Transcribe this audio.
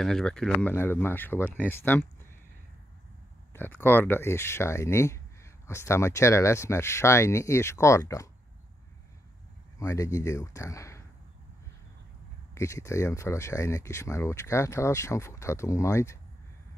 Egyenesbe különben előbb más lovat néztem. Tehát Karda és Shiny. Aztán majd csere lesz, mert Shiny és Karda. Majd egy idő után. Kicsit jön fel a Shiny kis melócskát, lassan futhatunk majd.